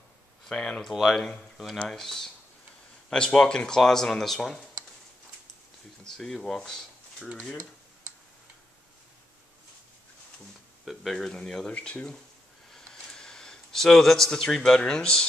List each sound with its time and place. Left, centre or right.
0.5 s speech: centre
6.0 s speech: centre
10.9 s speech: centre
11.7 s speech: left
12.7 s a sound: centre